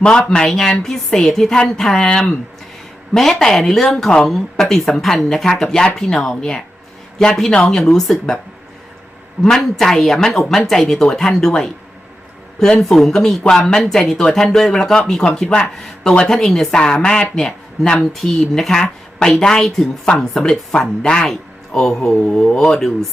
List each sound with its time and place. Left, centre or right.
0.0 s a woman's voice: centre
9.4 s a woman's voice: centre
12.8 s a woman's voice: centre
17.9 s a woman's voice: centre